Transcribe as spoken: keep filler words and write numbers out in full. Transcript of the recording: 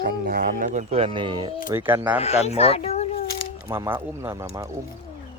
กันน้ำนะเพื่อนๆนี่ไว้กันน้ำกันมด ดูหน่อย มามาอุ้มหน่อยมามาอุ้ม